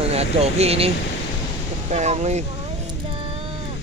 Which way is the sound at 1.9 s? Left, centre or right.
Right.